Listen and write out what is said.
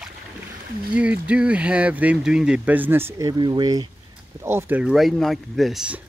You do have them doing their business everywhere, but after rain like this,